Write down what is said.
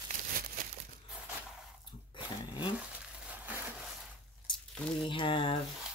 Okay. We have